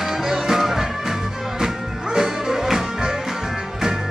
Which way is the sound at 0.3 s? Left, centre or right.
Centre.